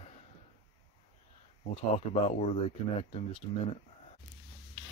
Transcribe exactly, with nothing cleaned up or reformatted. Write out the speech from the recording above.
We'll talk about where they connect in just a minute.